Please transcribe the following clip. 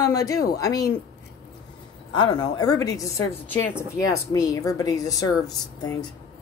I'm gonna do. I mean, I don't know. Everybody deserves a chance if you ask me. Everybody deserves things.